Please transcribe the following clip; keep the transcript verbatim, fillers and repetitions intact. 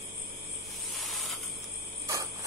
(no speech)